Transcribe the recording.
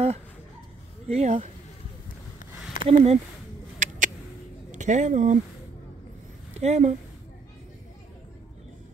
Here. Come on then. Come on. Come on.